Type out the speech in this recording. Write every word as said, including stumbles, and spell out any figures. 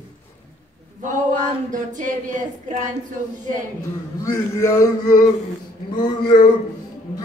Wołam do Ciebie z krańców ziemi.